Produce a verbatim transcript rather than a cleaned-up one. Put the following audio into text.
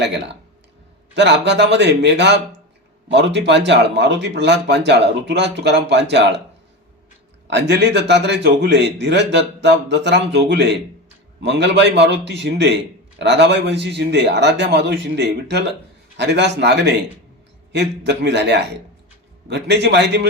गेला. तर अपघातामध्ये मेघा मारुती पांचाळ, मारुती प्रल्हाद पांचाळ, ऋतुराज तुकाराम पांचाळ, अंजली दत्तात्रय चौगुले, धीरज दत्ता दत्तराम चौगुले, मंगलबाई मारुती शिंदे, राधाबाई वंशी शिंदे, आराध्या माधव शिंदे, विठ्ठल हरिदास नागने हे जखमी झाले आहेत. घटनेची माहिती मिळ.